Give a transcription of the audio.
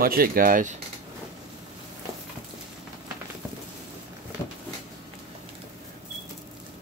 Much it, guys.